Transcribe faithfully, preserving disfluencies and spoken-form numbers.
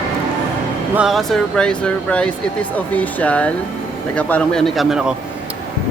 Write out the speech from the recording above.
Mga ka-surprise, surprise, it is official. Teka, parang may ano yung camera ko.